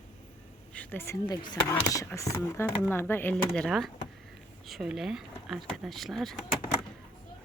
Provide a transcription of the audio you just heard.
Şu deseni de güzelmiş aslında. Bunlar da 50 lira. Şöyle arkadaşlar.